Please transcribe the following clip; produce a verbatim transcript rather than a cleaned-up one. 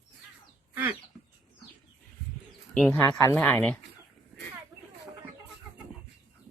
อิงหาคันไม่อายเนี่ย